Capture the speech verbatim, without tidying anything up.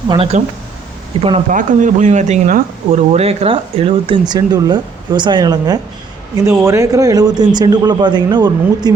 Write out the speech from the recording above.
வணக்கம். இப்போ நான் பார்க்க பூமி பார்த்தீங்கன்னா ஒரு ஒரு ஏக்கரா எழுபத்தஞ்சு சென்ட் உள்ள விவசாய நிலங்க. இந்த ஒரு ஏக்கரா எழுபத்தஞ்சு சென்ட்டுக்குள்ளே பார்த்தீங்கன்னா ஒரு நூற்றி.